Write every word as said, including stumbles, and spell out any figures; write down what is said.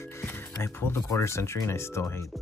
I pulled the quarter century and I still hate.